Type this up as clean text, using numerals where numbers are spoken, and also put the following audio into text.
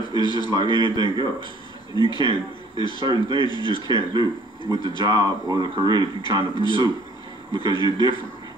It's just like anything else. You can't, it's certain things you just can't do with the job or the career that you're trying to pursue because you're different.